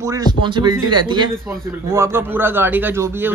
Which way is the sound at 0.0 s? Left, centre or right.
Centre.